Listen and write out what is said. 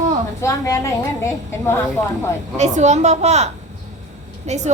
มันสวมแหวนได้เงินเด้เห็นบ่หาก่อนข่อย ได้สวมบ่พ่อ ได้สวม